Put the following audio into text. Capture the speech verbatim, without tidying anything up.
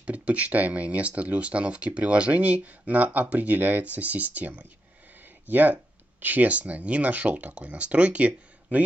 Предпочитаемое место для установки приложений на «Определяется системой». Я, честно, не нашел такой настройки, но.